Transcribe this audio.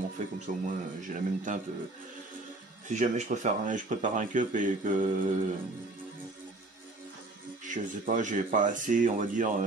On fait comme ça au moins j'ai la même teinte. Si jamais je prépare un cup et que je sais pas, j'ai pas assez, on va dire,